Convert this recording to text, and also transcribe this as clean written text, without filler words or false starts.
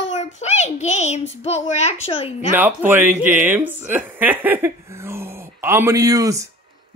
We're playing games, but we're actually not playing games. I'm gonna use.